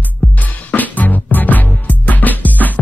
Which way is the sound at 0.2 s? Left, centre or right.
Left.